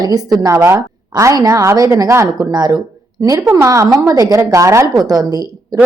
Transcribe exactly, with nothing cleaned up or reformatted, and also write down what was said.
కలిగిస్తున్నావా? ఆయన ఆవేదనగా అనుకున్నారు. నిరుపమ అమ్మమ్మ దగ్గర గారాలు పోతోంది.